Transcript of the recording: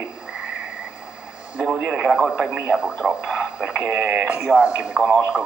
Devo dire che la colpa è mia purtroppo, perché io anche mi conosco.